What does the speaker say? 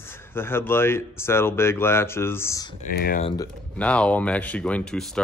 The headlight, saddlebag latches, and now I'm actually going to start.